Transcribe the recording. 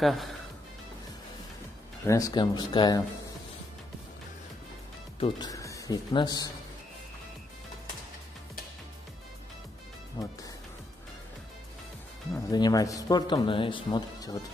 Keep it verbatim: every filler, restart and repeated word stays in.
Женская, мужская. Тут фитнес. Вот. Занимайтесь спортом, но и смотрите вот.